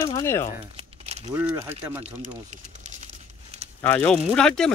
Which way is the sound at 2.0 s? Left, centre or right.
Right.